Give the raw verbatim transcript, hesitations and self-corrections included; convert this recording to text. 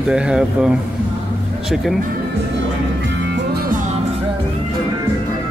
They have uh, chicken.